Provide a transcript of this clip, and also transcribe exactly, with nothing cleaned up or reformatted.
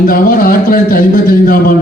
இந்த அவார்டு ஆயிரத்தி தொள்ளாயிரத்தி ஐம்பத்தி ஐந்தாம் ஆண்டு.